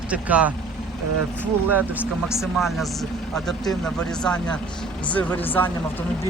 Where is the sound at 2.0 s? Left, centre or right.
Centre.